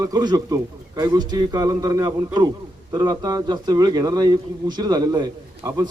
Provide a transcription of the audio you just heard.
करू शकतो. काही गोष्टी कालांतराने आपण करू. तर आता जास्त वेळ घेणार नाही, खूप उशीर झालेला आहे. आपण.